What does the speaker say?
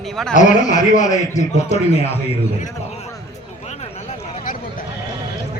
அவனும் அறிவாலயத்தில் கொத்தடிமையாக இருந்திருப்பான்.